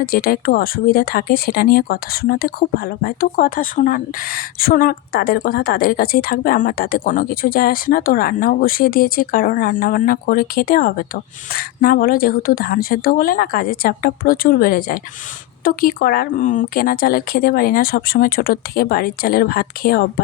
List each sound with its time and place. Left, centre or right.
0.0 s speech: left